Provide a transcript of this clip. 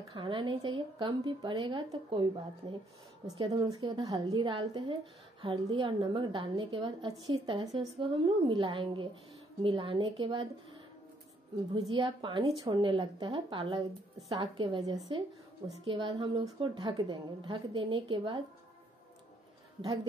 खाना नहीं चाहिए, कम भी पड़ेगा तो कोई बात नहीं। उसके बाद हम उसके बाद हल्दी डालते हैं। हल्दी और नमक डालने के बाद अच्छी तरह से उसको हम लोग मिलाएंगे। मिलाने के बाद भुजिया पानी छोड़ने लगता है पालक साग के वजह से। उसके बाद हम लोग उसको ढक देंगे। ढक देने के बाद ढक।